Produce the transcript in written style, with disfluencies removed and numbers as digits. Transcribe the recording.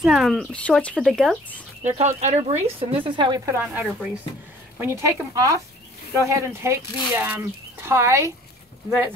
Some shorts for the goats. They're called udder briefs, and this is how we put on udder briefs. When you take them off, go ahead and take the tie that